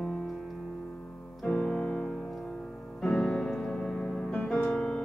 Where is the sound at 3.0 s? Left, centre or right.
Centre.